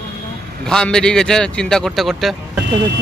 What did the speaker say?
ঘাম বেরিয়ে গেছে চিন্তা করতে করতে।